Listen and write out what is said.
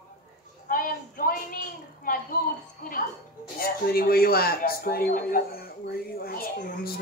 I am joining my dude, Squiddy. Squiddy, where you at? Squiddy, where you at? Where you at? Squiddy, I'm just